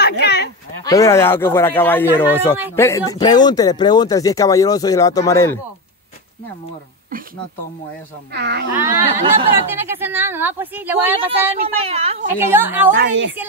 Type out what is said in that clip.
Le hubiera dejado que fuera caballeroso. Pregúntele, pregúntele si es caballeroso y la va a tomar él. Mi amor, no tomo eso, amor. Ah, no, pero tiene que ser nada, no, pues sí, le voy a pasar a mi padre. Es que yo ahora inicié.